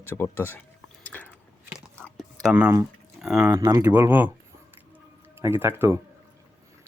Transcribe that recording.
বাচ্চা পড়তেছে। তার নাম কি বলবো নাকি থাকতো?